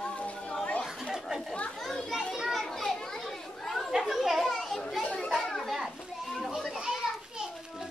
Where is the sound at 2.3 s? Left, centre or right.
Centre.